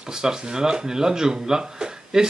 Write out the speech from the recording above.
Spostarsi nella giungla e